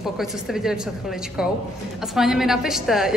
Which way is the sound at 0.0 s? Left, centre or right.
Centre.